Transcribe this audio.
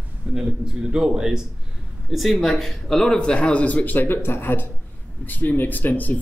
When they're looking through the doorways, it seemed like a lot of the houses which they looked at had extremely extensive